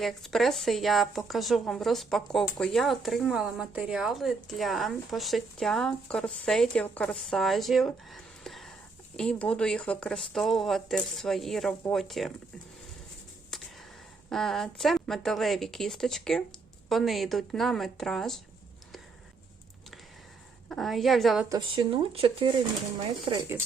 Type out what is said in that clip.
Аліекспресу я покажу вам розпаковку. Я отримала матеріали для пошиття корсетів, корсажів і буду їх використовувати в своїй роботі. Це металеві кісточки, вони йдуть на метраж. Я взяла товщину 4 мм.